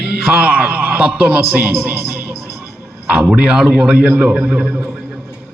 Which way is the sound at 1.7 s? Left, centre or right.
Right.